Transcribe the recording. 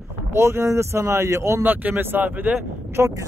Organize sanayi 10 dakika mesafede çok güzel.